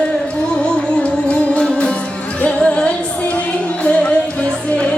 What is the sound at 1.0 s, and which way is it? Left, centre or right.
Music, left.